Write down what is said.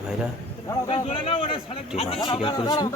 ভাইরা একটি মাছ শিকার করেছেন।